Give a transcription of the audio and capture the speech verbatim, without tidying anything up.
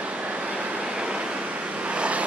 (no speech)